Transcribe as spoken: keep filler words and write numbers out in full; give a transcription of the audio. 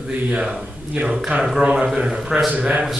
The, uh, you know, kind of growing up in an oppressive atmosphere.